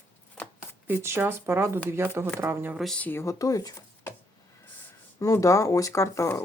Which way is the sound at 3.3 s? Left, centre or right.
Left.